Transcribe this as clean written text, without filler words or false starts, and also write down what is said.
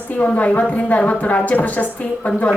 ಒಂದು 50ರಿಂದ 60 ರಾಜ್ಯ ಪ್ರಶಸ್ತಿ, ಒಂದು.